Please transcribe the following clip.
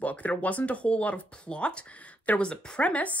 Book. There wasn't a whole lot of plot. There was a premise.